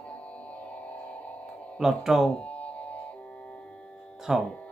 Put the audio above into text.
Los rau thaum.